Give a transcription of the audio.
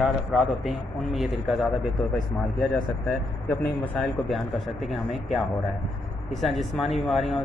अफराद होते हैं उनमें ये तरीका ज़्यादा बेहतर तौर पर इस्तेमाल किया जा सकता है कि अपने मसाइल को बयान कर सकते हैं कि हमें क्या हो रहा है। इस तरह जिस्मानी बीमारियों।